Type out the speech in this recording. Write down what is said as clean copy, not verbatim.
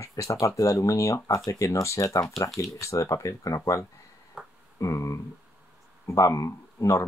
Esta parte de aluminio hace que no sea tan frágil esto de papel, con lo cual va